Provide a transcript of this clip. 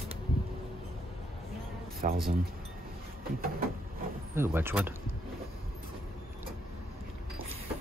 Thousand. Ooh, Wedgwood.